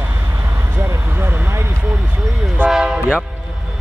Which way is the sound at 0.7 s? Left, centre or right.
Right.